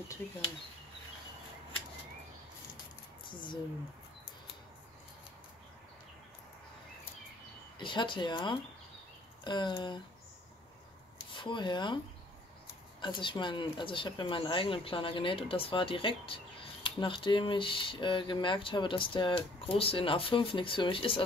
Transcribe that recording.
Egal. So. Ich hatte ja vorher, als ich habe ja meinen eigenen Planer genäht und das war direkt, nachdem ich gemerkt habe, dass der große in A5 nichts für mich ist.